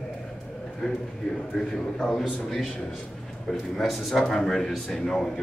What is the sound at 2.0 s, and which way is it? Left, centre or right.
Speech, centre.